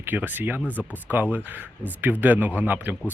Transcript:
Які росіяни запускали з південного напрямку.